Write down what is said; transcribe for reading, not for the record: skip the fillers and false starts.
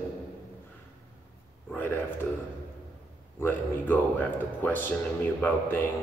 Right after letting me go, after questioning me about things.